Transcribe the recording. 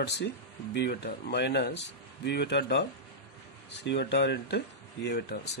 C B vector minus B vector dot C vector into A vector. So